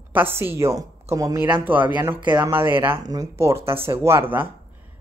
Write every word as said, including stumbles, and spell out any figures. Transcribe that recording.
Pasillo. Como miran, todavía nos queda madera, no importa, se guarda.